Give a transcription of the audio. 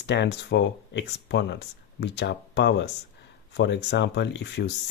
Stands for exponents, which are powers. For example, if you